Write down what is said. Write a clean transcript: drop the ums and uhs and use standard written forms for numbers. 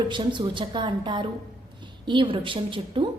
వృక్షం సూచక అంటారు. ఈ వృక్షం చుట్టూ